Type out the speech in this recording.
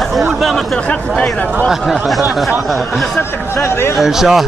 قول بقى، ما انت دخلت الدايرة، أنا سبتك الفجر. ان شاء.